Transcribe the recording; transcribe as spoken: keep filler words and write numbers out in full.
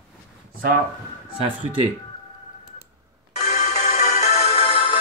Ça, c'est un fruité.